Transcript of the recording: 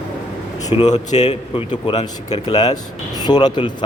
শুরু হচ্ছে পবিত্র কোরআন শিক্ষার ক্লাস। সূরাতুল।